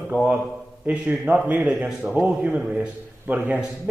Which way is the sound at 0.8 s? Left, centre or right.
Centre.